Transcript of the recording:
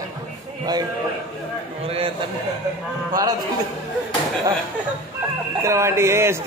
Bye. Bharat Vikravandi AST.